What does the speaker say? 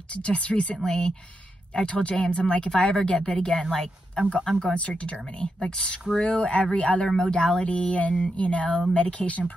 Just recently, I told James, I'm like, if I ever get bit again, like I'm going straight to Germany. Like screw every other modality and, you know, medication.